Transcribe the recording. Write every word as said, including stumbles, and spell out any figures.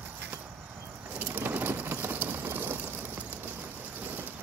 (no speech)